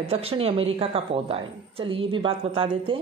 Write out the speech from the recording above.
दक्षिणी अमेरिका का पौधा है। चलिए ये भी बात बता देते हैं।